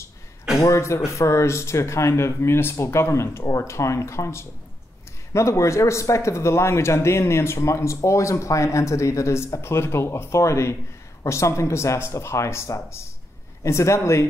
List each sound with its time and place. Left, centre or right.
0.6 s speech: left